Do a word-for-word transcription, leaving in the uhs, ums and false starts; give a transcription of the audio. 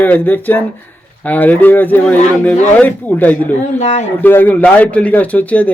হয়ে গেছে, দেখছেন? হ্যাঁ, রেডি হয়ে গেছে। এবার এগুলো নেবে, ওই উল্টাই দিল, উল্টে একদম লাইভ টেলিকাস্ট হচ্ছে।